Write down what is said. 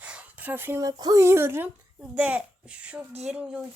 Profilime koyuyorum. De şu girmiyor.